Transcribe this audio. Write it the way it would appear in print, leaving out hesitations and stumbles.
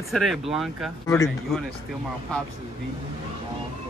Today, Blanca. You wanna steal my pops' B?